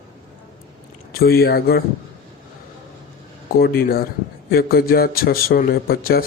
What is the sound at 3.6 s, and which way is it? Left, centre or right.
Speech, left.